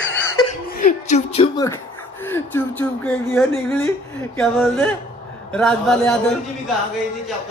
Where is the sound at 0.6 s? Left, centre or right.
Left.